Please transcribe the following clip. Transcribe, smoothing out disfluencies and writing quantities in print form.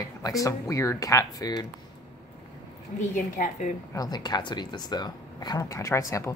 Like some weird cat food. Vegan cat food. I don't think cats would eat this though. Can I try a sample?